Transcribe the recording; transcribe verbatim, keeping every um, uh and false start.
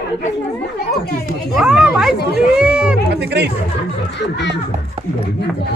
Wow, ice cream! Ate Grace!